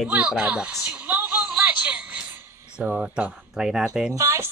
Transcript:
Redmi products. So, to, try natin.